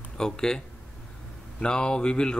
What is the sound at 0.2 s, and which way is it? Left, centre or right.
Speech, centre.